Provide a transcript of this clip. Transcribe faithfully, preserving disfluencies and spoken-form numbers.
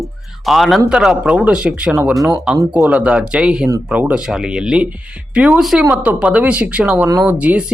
ಆ ನಂತರ ಪ್ರೌಢ ಶಿಕ್ಷಣವನ್ನು ಅಂಕೋಲದ ಜೈ ಹಿಂದ್ ಪ್ರೌಢಶಾಲೆಯಲ್ಲಿ, ಪಿಯುಸಿ ಮತ್ತು ಪದವಿ ಶಿಕ್ಷಣವನ್ನು ಜಿಸಿ.